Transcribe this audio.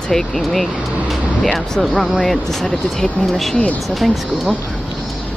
Taking me the absolute wrong way, it decided to take me in the shade, so thanks, Google.